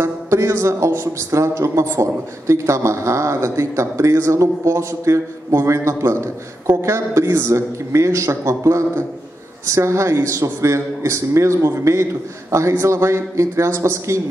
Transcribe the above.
Presa ao substrato de alguma forma. Tem que estar amarrada, tem que estar presa, eu não posso ter movimento na planta. Qualquer brisa que mexa com a planta, se a raiz sofrer esse mesmo movimento, a raiz ela vai, entre aspas, queimar.